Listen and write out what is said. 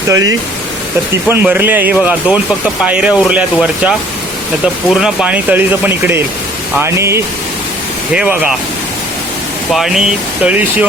तळी तर ती पण भरली आहे. हे बघा, दोन फक्त पायऱ्या उरल्यात वरच्या, नाही तर पूर्ण पाणी तळीचं पण इकडे येईल. आणि हे बघा, पाणी तळीशी.